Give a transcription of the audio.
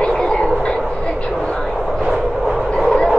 Bakerloo and Central Lines. The service.